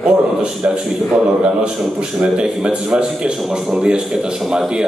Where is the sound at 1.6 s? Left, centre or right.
Right.